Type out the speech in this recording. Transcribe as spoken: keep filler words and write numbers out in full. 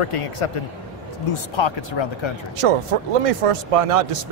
Working except in loose pockets around the country. Sure. For, let me first, by not disparaging.